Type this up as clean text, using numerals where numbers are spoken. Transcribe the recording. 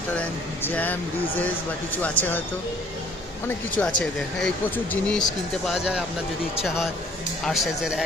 Jam, disease বা কিছু আছে হয়তো, অনেক কিছু আছে এদের। এই প্রচুর জিনিস কিনতে পাওয়া যায় আপনার যদি ইচ্ছা হয়। হার্শেজের।